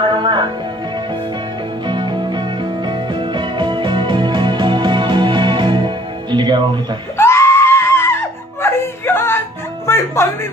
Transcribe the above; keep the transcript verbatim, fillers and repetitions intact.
Ano nga? Liligawan kita. Ah! My God! May pang